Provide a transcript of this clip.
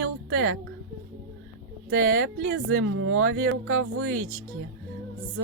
Мілтек. Теплі зимові рукавички.